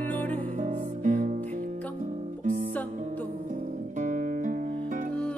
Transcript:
Flores del campo santo.